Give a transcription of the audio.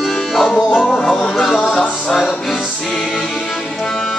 No more on the docks I'll be seen.